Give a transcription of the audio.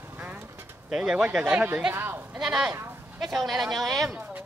Chạy vậy quá trời chạy hết chị. Anh ơi, cái sườn này là nhờ em.